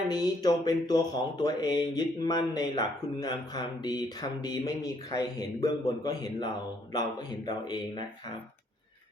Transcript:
นี้จงเป็นตัวของตัวเองยึดมั่นในหลักคุณงามความดีทำดีไม่มีใครเห็นเบื้องบนก็เห็นเรา เราก็เห็นเราเองนะครับ